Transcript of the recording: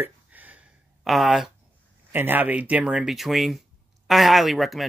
And have a dimmer in between. I highly recommend.